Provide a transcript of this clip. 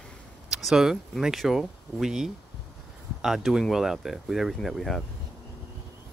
So make sure we are doing well out there with everything that we have.